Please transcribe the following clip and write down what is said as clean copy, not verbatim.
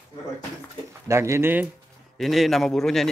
Dan ini nama burungnya ini.